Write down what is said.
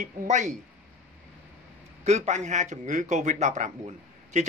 3គឺបញ្ហាជំងឺ Covid-19 ជា។